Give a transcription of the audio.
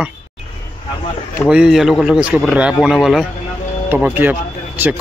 तो भाई ये येलो कलर का इसके ऊपर रैप होने वाला है। तो बाकी आप चेक।